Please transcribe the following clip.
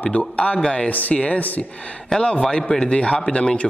HSS, ela vai perder rapidamente o